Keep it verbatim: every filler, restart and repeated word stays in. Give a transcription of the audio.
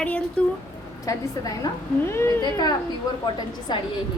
साडी आणि तू. छान दिसत आहे ना? माहितीये का, प्युअर कॉटनची साडी आहे ही.